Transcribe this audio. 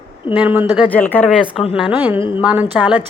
నేను ముందుగా జీలకర్ర వేసుకుంటున్నాను. మనం చాలా